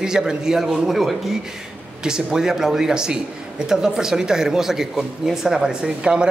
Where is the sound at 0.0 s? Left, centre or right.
Centre.